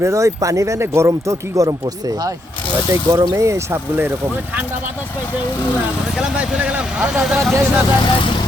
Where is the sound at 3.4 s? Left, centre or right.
Right.